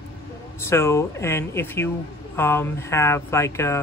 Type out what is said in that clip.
So, and if you have like a